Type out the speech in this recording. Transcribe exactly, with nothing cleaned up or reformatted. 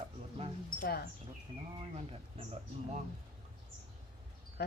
รถมา จ้ะ รถน้อยมันก็นั่นรถมอง